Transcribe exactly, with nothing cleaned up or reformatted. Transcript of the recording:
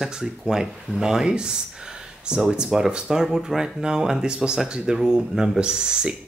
Actually quite nice. So it's part of Starwood right now, and this was actually the room number six.